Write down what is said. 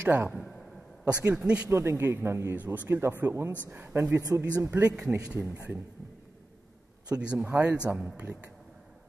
Sterben. Das gilt nicht nur den Gegnern Jesu, es gilt auch für uns, wenn wir zu diesem Blick nicht hinfinden, zu diesem heilsamen Blick.